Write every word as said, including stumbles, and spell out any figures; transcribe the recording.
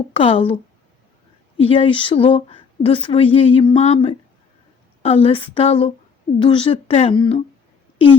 Блукало. Я йшло до своєї мами, але стало дуже темно, і